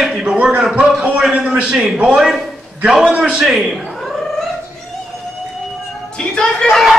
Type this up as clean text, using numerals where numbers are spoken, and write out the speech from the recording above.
But we're going to put Boyd in the machine. Boyd, go in the machine. Teen Titans.